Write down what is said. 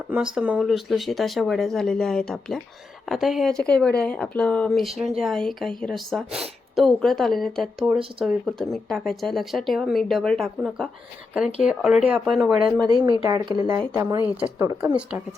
मस्त मऊ लुसलुशीत अशा वड्या झालेल्या आहेत आपल्या. आता हे जे काही वड्या आहे, आपलं मिश्रण जे आहे काही रस्सा तो उकळत आलेला आहे, त्यात थोडंसं चवीपुरतं मीठ टाकायचं आहे. लक्षात ठेवा, मीठ डबल टाकू नका, कारण की ऑलरेडी आपण वड्यांमध्ये मीठ ॲड केलेलं आहे, त्यामुळे याच्यात थोडं कमीच टाकायचं.